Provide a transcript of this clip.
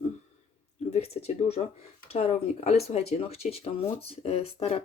Wy chcecie dużo. Czarownik, ale słuchajcie, no chcieć to móc. Stara.